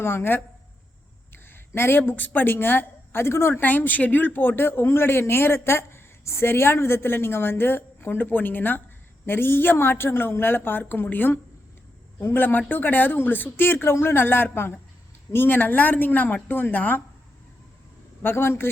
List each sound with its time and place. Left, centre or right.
0.0 s a woman's voice: left
18.2 s speech: left